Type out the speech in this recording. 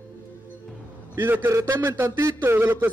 Y de que retomen tantito de lo que